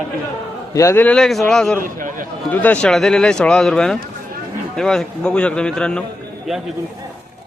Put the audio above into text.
या दिलेलं आहे की 16,000 दुधात शेळा दिलेला आहे 16,000 रुपयानं. हे बघा, बघू शकता मित्रांनो.